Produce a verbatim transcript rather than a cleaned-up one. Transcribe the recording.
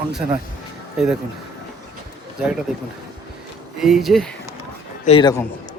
Function হয়। এই দেখুন জায়গাটা দেখুন, এই যে এইরকম।